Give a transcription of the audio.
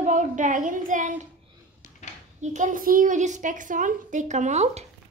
About dragons, and you can see with your specs on, they come out.